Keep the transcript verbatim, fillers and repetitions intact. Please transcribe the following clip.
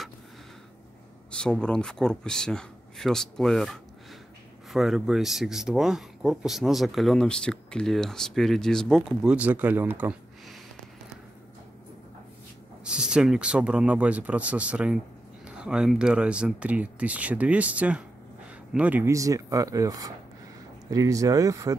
Собран в корпусе First Player Firebase икс два. Корпус на закаленном стекле. Спереди и сбоку будет закаленка. Системник собран на базе процессора A M D Ryzen три тысяча двести, но ревизия A F. Ревизия A F.